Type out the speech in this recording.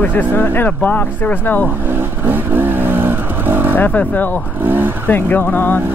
Was just in a box. There was no FFL thing going on.